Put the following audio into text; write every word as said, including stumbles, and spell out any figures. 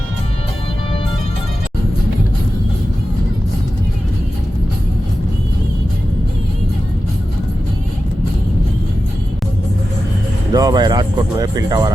જો ભાઈ, રાજકોટનું Eiffel tower.